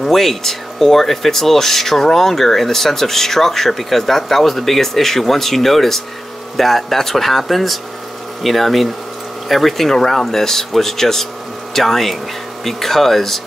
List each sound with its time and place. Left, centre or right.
0.0 s speech: centre